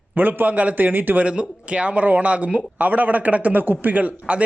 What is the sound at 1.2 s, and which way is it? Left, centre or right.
Speech, right.